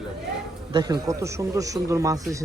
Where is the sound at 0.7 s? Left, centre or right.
Centre.